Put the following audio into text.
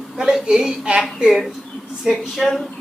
তাহলে এই অ্যাক্টের সেকশন